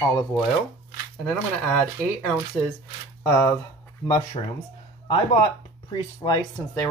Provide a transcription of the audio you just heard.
Olive oil. And then I'm going to add 8 ounces of mushrooms. I bought pre-sliced since they